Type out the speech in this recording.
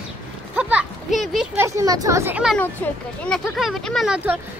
Papa, wir sprechen immer zu Hause immer nur Türkisch. In der Türkei wird immer nur